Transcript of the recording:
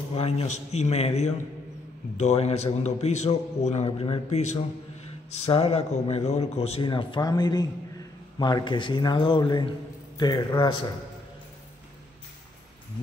Baños y medio, dos en el segundo piso, uno en el primer piso, sala, comedor, cocina, family, marquesina doble, terraza.